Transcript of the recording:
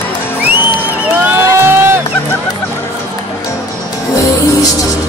Waste.